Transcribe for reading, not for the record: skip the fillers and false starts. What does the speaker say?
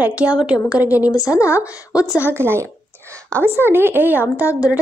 රැකියාවට යොමු කර ගැනීම සඳහා උත්සාහ කළාය. අවසානයේ ඒ යම්තාක් දුරට.